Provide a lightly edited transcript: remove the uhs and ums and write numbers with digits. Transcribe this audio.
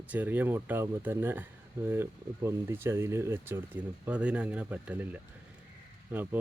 ചെറിയ മുട്ടാകുമ്പോൾ തന്നെ പൊന്തിച്ച് അതിൽ വെച്ച് കൊടുത്തിരുന്നു. ഇപ്പോൾ അതിനങ്ങനെ പറ്റലില്ല. അപ്പോൾ.